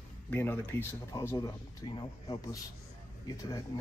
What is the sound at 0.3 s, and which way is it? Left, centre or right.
Speech, centre.